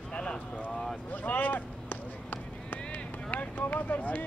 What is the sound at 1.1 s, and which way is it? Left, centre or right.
Run, left.